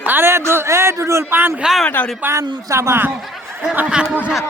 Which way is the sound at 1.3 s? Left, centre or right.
Right.